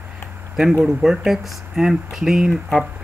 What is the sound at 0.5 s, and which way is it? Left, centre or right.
Speech, centre.